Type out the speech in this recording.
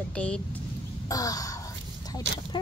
Date, Thai pepper.